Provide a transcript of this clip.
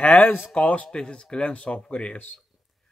Has cast his glance of grace.